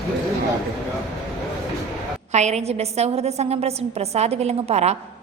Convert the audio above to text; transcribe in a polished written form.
High range bus സൗഹൃദ സംഘം president Prasad Vilangupara.